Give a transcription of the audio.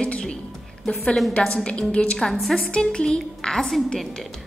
Jittery. The film doesn't engage consistently as intended.